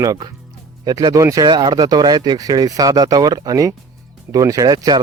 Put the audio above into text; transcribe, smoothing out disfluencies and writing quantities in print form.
नग. यातल्या दोन शेळ्या 8 दातावर आहेत, एक शेळी 6 दातावर आणि दोन शेळ्या 4.